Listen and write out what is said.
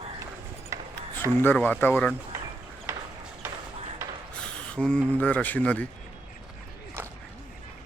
सुंदर वातावरण, सुंदर अशी नदी.